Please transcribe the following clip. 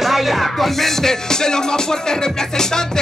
Actualmente de los más fuertes representantes.